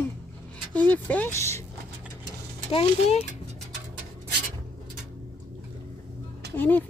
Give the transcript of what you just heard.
Any fish down there? Any